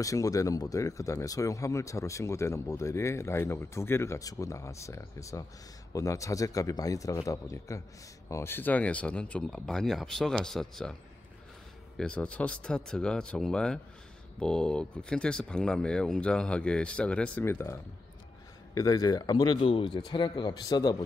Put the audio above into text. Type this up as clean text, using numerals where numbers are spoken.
신고되는 모델, 그 다음에 소형 화물차로 신고되는 모델이 라인업을 두 개를 갖추고 나왔어요. 그래서 워낙 자재값이 많이 들어가다 보니까 시장에서는 좀 많이 앞서갔었죠. 그래서 첫 스타트가 정말 뭐 그 킨텍스 박람회에 웅장하게 시작을 했습니다. 게다가 이제 아무래도 이제 차량가가 비싸다 보니까.